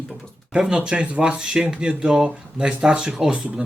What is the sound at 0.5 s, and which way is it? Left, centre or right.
Speech, centre.